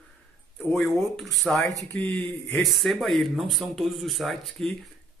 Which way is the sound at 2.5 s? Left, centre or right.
Centre.